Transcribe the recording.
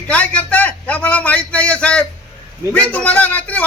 काय करताय हे मला माहित नाहीये साहेब. मी तुम्हाला रात्री.